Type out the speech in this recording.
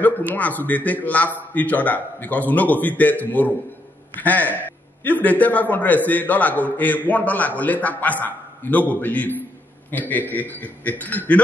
Make we know as we dey take laugh each other because we no go fit tell tomorrow. If they tell 500 say dollar go $1 go later pass am, you no go believe. You.